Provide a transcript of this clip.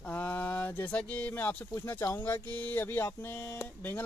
जैसा कि मैं आपसे पूछना चाहूँगा कि अभी आपने बैंगन।